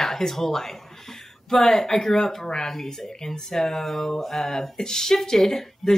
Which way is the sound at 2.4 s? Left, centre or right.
Left.